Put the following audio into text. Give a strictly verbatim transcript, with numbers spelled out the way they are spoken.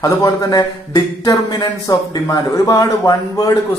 അതുപോലെ തന്നെ determinants of demand, ഒരുപാട് വൺ വേർഡ്.